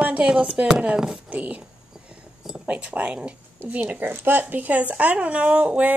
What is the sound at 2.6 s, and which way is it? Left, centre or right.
Speech, right.